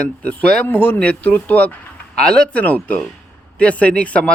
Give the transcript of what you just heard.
स्वयंभू नेतृत्व आलंच नव्हतं. ते सैनिक समाज.